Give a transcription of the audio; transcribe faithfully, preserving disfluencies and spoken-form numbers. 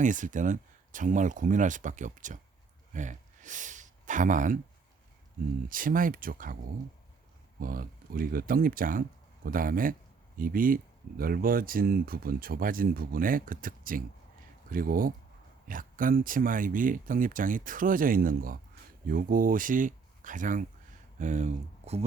있을 때는 정말 고민할 수밖에 없죠. 예. 다만 음, 치마잎 쪽하고 뭐 우리 그 떡잎장, 그 다음에 잎이 넓어진 부분, 좁아진 부분의 그 특징, 그리고 약간 치마잎이 떡잎장이 틀어져 있는 거, 요것이 가장 어, 구분.